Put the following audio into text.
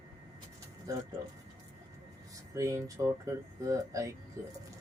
ഇതാട്ടോ, സ്ക്രീൻഷോട്ട് എടുക്കുക, അയക്കുക.